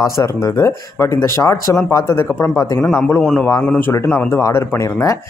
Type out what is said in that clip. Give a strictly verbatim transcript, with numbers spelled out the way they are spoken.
ஆசை இருந்தது. பட் இந்த ஷார்ட்ஸ் எல்லாம் பார்த்ததுக்கப்புறம் பார்த்தீங்கன்னா நம்மளும் ஒன்று வாங்கணும்னு சொல்லிட்டு நான் வந்து ஆர்டர் பண்ணியிருந்தேன்.